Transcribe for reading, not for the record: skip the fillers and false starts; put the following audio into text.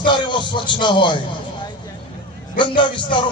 વિસ્તાર એવો સ્વચ્છ ના હોય, ગંદા વિસ્તારો.